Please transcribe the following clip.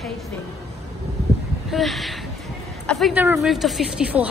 I think they removed the 54.